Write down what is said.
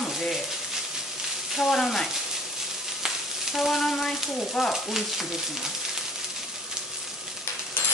ので触らない方が美味しくできます。